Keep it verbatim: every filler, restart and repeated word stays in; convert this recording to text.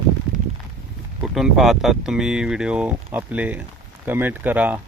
कुठून पाहतात तुम्ही व्हिडिओ आपले, कमेंट करा.